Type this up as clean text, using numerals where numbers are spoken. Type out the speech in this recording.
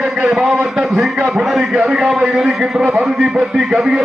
மாவட்டம் சிங்கம்புணரிக்கு அருகாமையில் இருக்கின்ற மருதிப்பட்டி கவியர்.